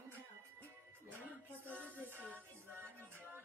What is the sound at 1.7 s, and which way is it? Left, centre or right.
Music, left.